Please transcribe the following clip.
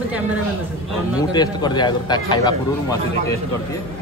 ମୁଁ ଟେଷ୍ଟ କରିଦିଏ ଆଗରୁ, ତା ଖାଇବା ପୂର୍ବରୁ ମୁଁ ଆସିକି ଟେଷ୍ଟ କରିଦିଏ।